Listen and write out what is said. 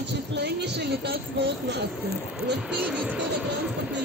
Найчисленніший літак свого класу. Легкий військово-транспортний.